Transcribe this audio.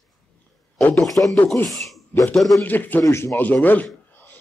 O 99 defter verilecek söylemiştim az evvel.